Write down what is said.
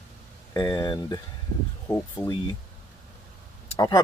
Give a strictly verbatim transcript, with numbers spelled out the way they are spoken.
And hopefully, I'll probably